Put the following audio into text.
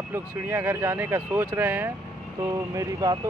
आप लोग चिड़ियाघर जाने का सोच रहे हैं तो मेरी बातों।